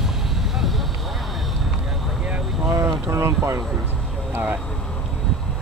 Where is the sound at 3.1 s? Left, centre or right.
Right.